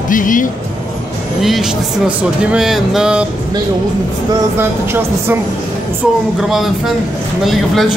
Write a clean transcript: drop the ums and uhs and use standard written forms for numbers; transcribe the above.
Диги и ще се насладиме на мега лудницата. Знаете, че аз не съм особено грамаден фен на League of Legends.